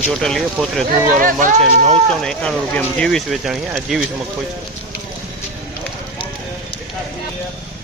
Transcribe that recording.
ચોટેલી ફોતરે ધૂળવાળો માલ છે. 991 રૂપિયામાં જીવીસ વેચાણી. આ જીવીસ મગફળી છે.